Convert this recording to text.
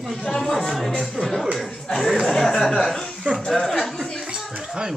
Putain,